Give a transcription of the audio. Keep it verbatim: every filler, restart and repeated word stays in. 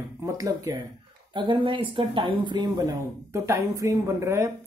मतलब क्या है, अगर मैं इसका टाइम फ्रेम बनाऊं तो टाइम फ्रेम बन रहा है।